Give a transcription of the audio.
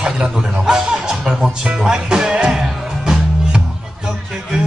이란 노래라고. 정말 멋진 노래. 아, 그래. 어떻게.